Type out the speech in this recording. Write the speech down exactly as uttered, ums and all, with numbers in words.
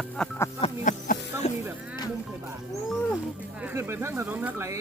ต้องมีต้องมีแบบมุมใส่บาตร ขึ้นไปทั้งถนนทักไหล